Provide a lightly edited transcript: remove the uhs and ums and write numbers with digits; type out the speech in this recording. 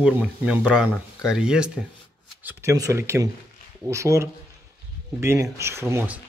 Urmă, membrana care este, să putem să o lichim ușor, bine și frumos.